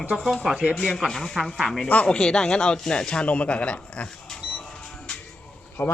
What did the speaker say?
เจ้าของขอ test เรียงก่อนทั้งสามเมนู อ๋อโอเคได้งั้นเอาเนี่ยชานมมาก่อนก็ได้อ่ะ